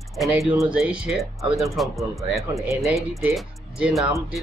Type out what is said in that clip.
NID অনুযায়ী সে আবেদন form পূরণ করে। এখন এনআইডিতে যে নামটি